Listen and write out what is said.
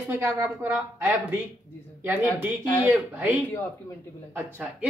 इसमें क्या काम करा, FD, यानी D की ये भाई आपकी मल्टीप्लाई। अच्छा,